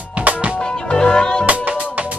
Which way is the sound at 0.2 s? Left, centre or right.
Right.